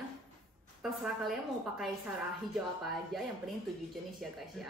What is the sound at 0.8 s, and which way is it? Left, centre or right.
Speech, centre.